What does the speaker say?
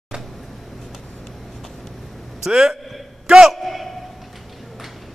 Set, go!